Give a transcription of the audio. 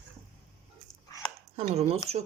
Hamurumuz çok